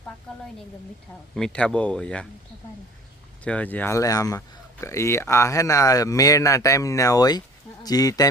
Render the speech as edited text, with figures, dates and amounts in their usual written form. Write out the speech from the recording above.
પાકલ હોય ને એકદમ મીઠા હોય. મીઠા બહુ હોય, હા. મીઠા ભારે. જો જે હાલે આમાં એ આ હે ને, આ મેળના ટાઈમના હોય જે ટાઈમ.